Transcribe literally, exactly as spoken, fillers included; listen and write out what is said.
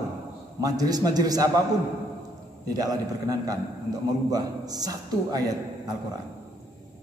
Majelis-majelis apapun tidaklah diperkenankan untuk merubah satu ayat Al-Quran.